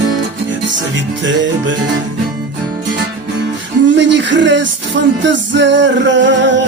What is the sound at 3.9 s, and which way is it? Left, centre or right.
Music, right.